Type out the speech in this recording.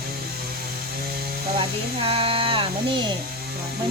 สวัสดีค่ะมื้อนี้